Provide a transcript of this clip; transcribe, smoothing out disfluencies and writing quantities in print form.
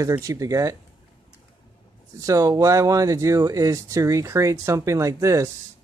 They're cheap to get. So what I wanted to do is to recreate something like this.